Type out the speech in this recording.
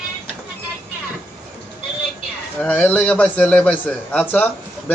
হ্যাঁ, এর লেগে পাইছে, এর লেগে পাইছে। আচ্ছা।